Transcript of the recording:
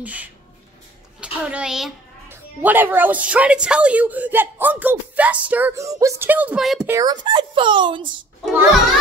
Totally. Whatever, I was trying to tell you that Uncle Fester was killed by a pair of headphones. What?